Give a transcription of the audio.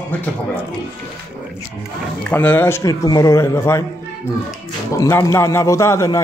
Quando escono il pomodoro fai? Una votata, una.